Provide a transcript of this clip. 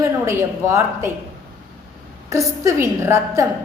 தேவனுடைய வார்த்தை, கிறிஸ்துவின் இரத்தம்.